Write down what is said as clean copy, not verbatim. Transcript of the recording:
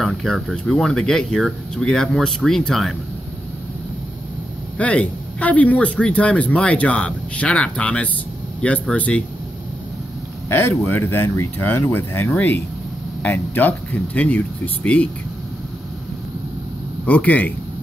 Characters. We wanted to get here so we could have more screen time. Hey, having more screen time is my job. Shut up, Thomas. Yes, Percy. Edward then returned with Henry, and Duck continued to speak. Okay.